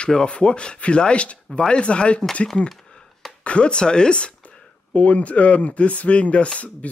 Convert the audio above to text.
Schwerer vor. Vielleicht, weil sie halt einen Ticken kürzer ist und deswegen das, wie